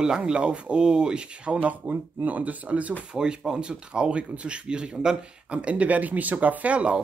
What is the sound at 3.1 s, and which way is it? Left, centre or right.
Speech, right.